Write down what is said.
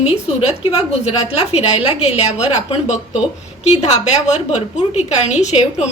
मी सुरत किंवा गुजरातला फिरायला गेल्यावर आपण बघतो की धाब्यावर भरपूर ठिकाणी शेव.